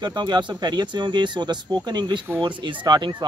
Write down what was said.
करता हूँ कि आप सब खैरियत से होंगे। So the spoken English course is starting from